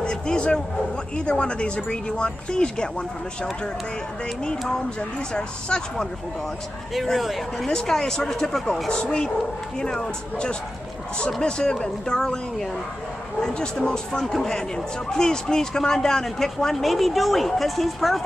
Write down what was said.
If these are either one of these a breed you want, please get one from the shelter. They need homes, and these are such wonderful dogs. They really are. And this guy is sort of typical, sweet, you know, just submissive and darling and just the most fun companion. So please, please come on down and pick one. Maybe Dewey, because he's perfect.